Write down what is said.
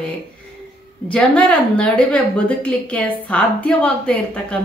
ಜನರ ನಡುವೆ ಬದುಕಲಿಕ್ಕೆ ಸಾಧ್ಯವಾಗದೇ ಇರತಕ್ಕಂಥ.